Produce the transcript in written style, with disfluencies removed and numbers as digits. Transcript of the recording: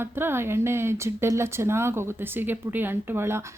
ಮಾತ್ರ ಎಣ್ಣೆ ಜಿಡ್ಡೆಲ್ಲ ಚೆನ್ನಾಗಿ ಹೋಗುತ್ತೆ. ಸೀಗೆ ಪುಡಿ, ಅಂಟುವಾಳ.